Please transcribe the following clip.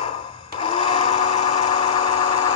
(no speech)